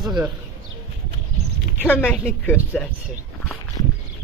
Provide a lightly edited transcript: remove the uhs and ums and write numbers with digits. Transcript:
Yazığıq. Köməklik göstərsin.